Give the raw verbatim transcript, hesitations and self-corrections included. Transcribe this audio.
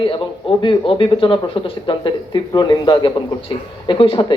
এবং অবিবেচনা প্রসূত সিদ্ধান্তের তীব্র নিন্দা জ্ঞাপন করছি। একই সাথে।